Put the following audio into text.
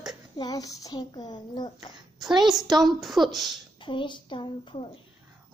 Let's take a look. Please don't push. Please don't push.